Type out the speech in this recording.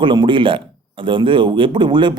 முடியல. அது வந்து எப்படி உள்ளே.